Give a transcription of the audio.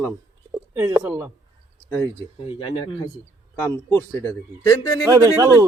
এই যে চললাম। এই যে। এই জানি খাইছি। কাম করছে এটা দেখি। দেন দেন। ওই ভাই চালু।